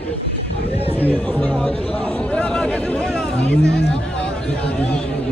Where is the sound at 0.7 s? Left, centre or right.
Left.